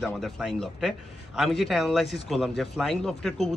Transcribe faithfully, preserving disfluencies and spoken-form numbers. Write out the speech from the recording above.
আমাদের ফ্লাইং লফটে। আমি যেটা অ্যানালাইসিস করলাম যে ফ্লাইং লফটের কবুতর।